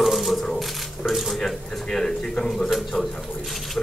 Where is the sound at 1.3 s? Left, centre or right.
Centre.